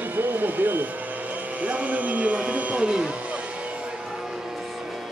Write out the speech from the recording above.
Voa o modelo. Leva meu menino lá, cadê o Paulinho?